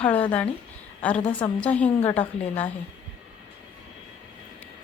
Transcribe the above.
हळद आणि अर्धा चमचा हिंग टाकलेला आहे.